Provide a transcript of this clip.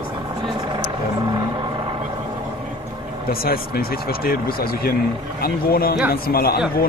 Das heißt, wenn ich es richtig verstehe, du bist also hier ein Anwohner, ein ganz normaler Anwohner.